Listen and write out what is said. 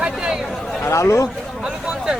আর আলু? আলু 50।